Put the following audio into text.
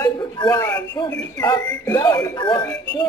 1, 2, up, down, 1, 2.